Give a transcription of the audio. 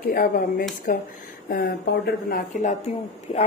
कि अब मैं इसका पाउडर बना के लाती हूँ। फिर।